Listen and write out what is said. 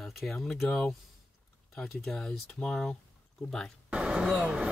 Okay, I'm gonna go. Talk to you guys tomorrow. Goodbye. Hello.